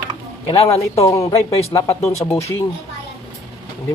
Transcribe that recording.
Kailangan itong drive face lapat doon sa bushing. Hindi.